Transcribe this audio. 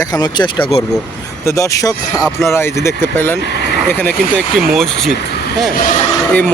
দেখানোর চেষ্টা করব। তো দর্শক, আপনারা এই যে দেখতে পেলেন, এখানে কিন্তু একটি মসজিদ। হ্যাঁ, এই।